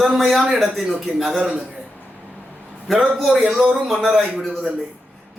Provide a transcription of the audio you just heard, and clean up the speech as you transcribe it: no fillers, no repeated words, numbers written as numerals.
முதன்மையான இடத்தை நோக்கி நகரணுங்க. பிறப்போர் எல்லோரும் மன்னராகி விடுவதில்லை.